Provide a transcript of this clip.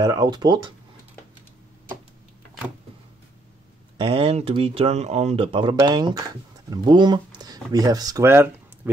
Output. And we turn on the power bank and boom, we have square.